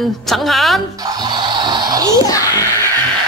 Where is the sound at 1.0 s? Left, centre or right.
Centre.